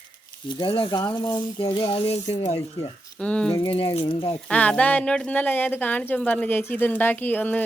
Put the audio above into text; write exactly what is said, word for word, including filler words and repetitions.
ഇതെല്ലാം കാണുമ്പോൾ ചെറിയ ആളുകൾക്ക് അതിശയ, ഇതെങ്ങനെയാണ് ഉണ്ടാക്കി. ആ, അതാ എന്നോട് ഇന്നലെ ഞാൻ ഇത് കാണിച്ചപ്പോൾ പറഞ്ഞു, ചേച്ചി ഇത് ഉണ്ടാക്കി ഒന്ന്.